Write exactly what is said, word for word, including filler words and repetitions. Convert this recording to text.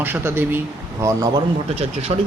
মহাশ্বেতা দেবী, ঘ নবারুণ ভট্টাচার্য। সঠিক।